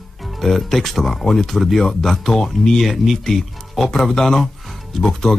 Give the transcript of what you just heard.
Tekstova. On je tvrdio da to nije niti opravdano zbog toga.